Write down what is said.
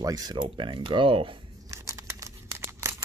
Slice it open and go.